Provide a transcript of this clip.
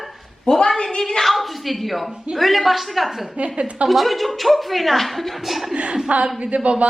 Babaannenin evini alt üst ediyor. Öyle başlık atın. Tamam. Bu çocuk çok fena. Harbi de baba.